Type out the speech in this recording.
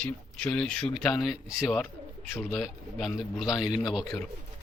Şöyle şu bir tanesi var. Şurada ben de buradan elimle bakıyorum.